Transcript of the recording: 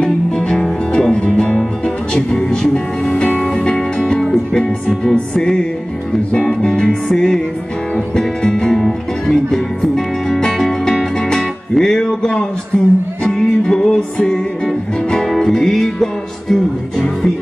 Quando não te vejo, eu penso em você desde o amanhecer até quando eu me deito. Eu gosto de você e gosto de ficar.